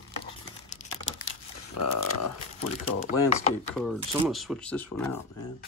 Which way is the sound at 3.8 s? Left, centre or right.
Centre.